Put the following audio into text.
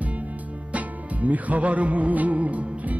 Մի խավար ու մութ։